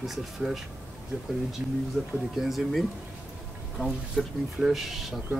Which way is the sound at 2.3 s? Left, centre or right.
Centre.